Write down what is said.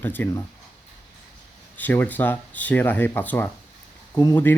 चिन्ह. शेवटचा शेर आहे पाचवा. कुमुदिनी.